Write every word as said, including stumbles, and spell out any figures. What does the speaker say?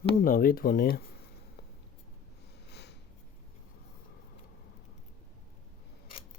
Ну, на вид вони.